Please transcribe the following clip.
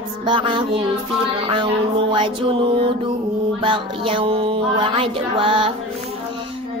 أتبعهم فرعون وجنوده بغيا وعدوا.